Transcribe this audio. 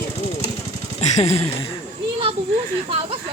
นี่ลาบูบูสีขาวก็สวย